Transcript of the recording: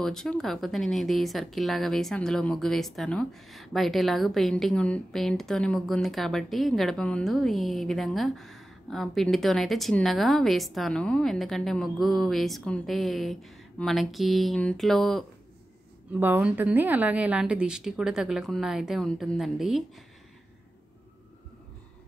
కాకపోతే నేను ఇది సర్కిల్ లాగా వేసి అందులో ముగ్గు వేస్తాను. బయట ఎలాగో పెయింట్తోనే ముగ్గు ఉంది కాబట్టి గడప ముందు ఈ విధంగా పిండితోనైతే చిన్నగా వేస్తాను. ఎందుకంటే ముగ్గు వేసుకుంటే మనకి ఇంట్లో బాగుంటుంది, అలాగే ఎలాంటి దిష్టి కూడా తగలకుండా అయితే ఉంటుందండి.